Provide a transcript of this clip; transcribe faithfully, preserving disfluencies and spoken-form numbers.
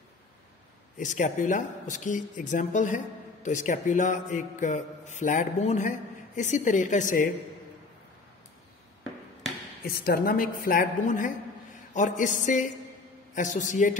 Scapula उसकी example है। तो स्कैपुला एक फ्लैट बोन है। इसी तरीके से स्टर्नम एक फ्लैट बोन है और इससे एसोसिएटेड।